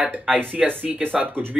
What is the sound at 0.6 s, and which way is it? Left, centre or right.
Speech, right.